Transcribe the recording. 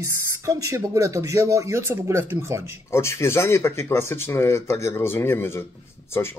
Skąd się w ogóle to wzięło i o co w ogóle w tym chodzi? Odświeżanie takie klasyczne, tak jak rozumiemy, że coś